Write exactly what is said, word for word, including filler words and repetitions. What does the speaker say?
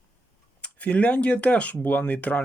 Фінляндія теж була нейтральною.